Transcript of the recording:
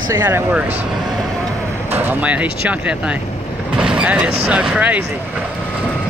See how that works. Oh man, he's chunking that thing. That is so crazy.